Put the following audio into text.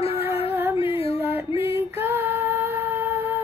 Love me, let me go.